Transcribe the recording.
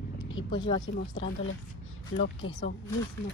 Y pues yo aquí mostrándoles lo que son mis.